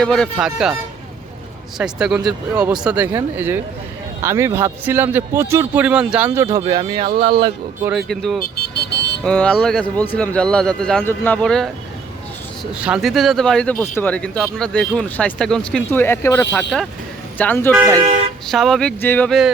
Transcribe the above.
একেবারে ফাঁকা। শায়েস্তাগঞ্জের অবস্থা দেখেন। এই যে আমি ভাবছিলাম যে প্রচুর পরিমাণ যানজট হবে, আমি আল্লাহ আল্লাহ করে কিন্তু আল্লাহর কাছে বলছিলাম যে আল্লাহ যাতে যানজট না পড়ে, শান্তিতে যাতে বাড়িতে বসতে পারে। কিন্তু আপনারা দেখুন শায়েস্তাগঞ্জ কিন্তু একেবারে ফাঁকা, যানজট নাই, স্বাভাবিক যেভাবে।